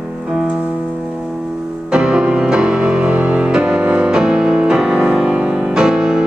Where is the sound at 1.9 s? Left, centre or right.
Centre.